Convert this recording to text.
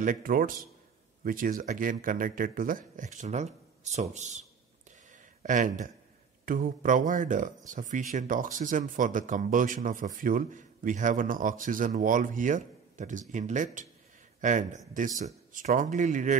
Electrodes, which is again connected to the external source. And to provide sufficient oxygen for the combustion of a fuel, we have an oxygen valve here, that is inlet, and this strongly leaded.